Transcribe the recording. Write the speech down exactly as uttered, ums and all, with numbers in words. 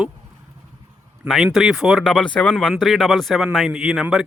Nine three four double seven one three double seven nine ఈ నెంబర్కి.